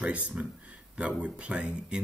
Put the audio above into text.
Retracement that we're playing.